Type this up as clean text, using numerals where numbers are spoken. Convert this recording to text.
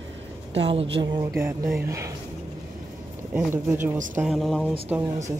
Dollar General got down. The individual standalone stores.